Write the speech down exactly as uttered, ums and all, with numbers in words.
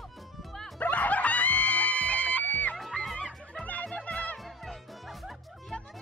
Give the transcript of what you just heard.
Dua.